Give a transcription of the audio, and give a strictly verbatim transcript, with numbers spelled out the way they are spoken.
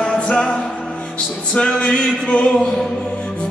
Som celý tvoj.